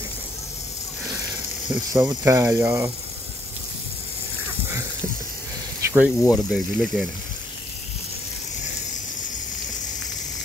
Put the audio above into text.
It's summertime, y'all. Straight water, baby. Look at it.